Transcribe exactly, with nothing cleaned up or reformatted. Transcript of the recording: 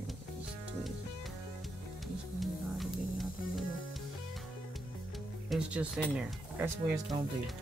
It's tweezers. It's gonna be hard to get it out the little. It's just in there. That's where it's gonna be.